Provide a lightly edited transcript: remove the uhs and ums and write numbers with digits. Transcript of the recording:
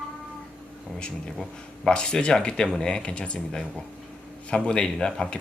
먹으시면 되고, 맛이 세지 않기 때문에 괜찮습니다. 요거 3분의 1이나 반캡.